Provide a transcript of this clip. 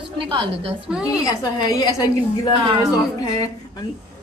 निकाल देता है कि ऐसा है, ये ऐसा गिला है, सॉफ्ट है।